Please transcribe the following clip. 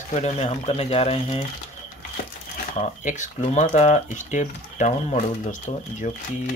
video में हम करने जा रहे हैं एक्सक्लूमा का step down module दोस्तों, जो कि